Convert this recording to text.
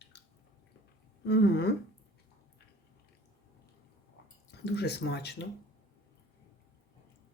Угу. Дуже смачно.